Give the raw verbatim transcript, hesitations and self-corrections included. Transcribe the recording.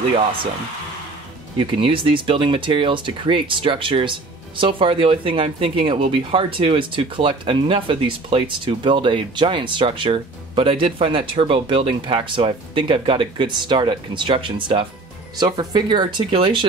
Awesome. You can use these building materials to create structures. So far, the only thing I'm thinking it will be hard to is to collect enough of these plates to build a giant structure, but I did find that turbo building pack, so I think I've got a good start at construction stuff. So for figure articulation,